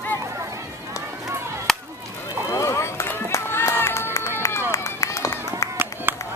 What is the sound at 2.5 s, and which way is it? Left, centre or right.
Run, left.